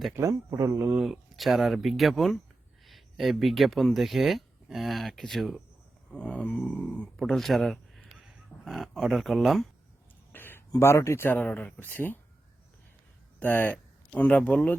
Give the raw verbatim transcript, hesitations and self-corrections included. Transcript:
দেখলাম পটল চারার বিজ্ঞাপন। এই বিজ্ঞাপন দেখে কিছু পটল চারার অর্ডার করলাম। বারোটি চারার অর্ডার করছি। তাই ওনারা বলল।